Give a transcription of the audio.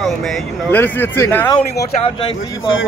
Man, you know. Let us see your ticket. Now, I don't even want y'all Jay-Z.